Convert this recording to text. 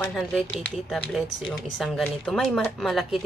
180 tablets yung isang ganito. May malaki.